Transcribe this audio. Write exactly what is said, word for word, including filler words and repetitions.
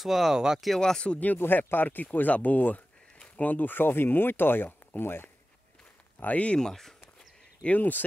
Pessoal, aqui é o açudinho do reparo, que coisa boa. Quando chove muito, olha como é. Aí, macho, eu não sei.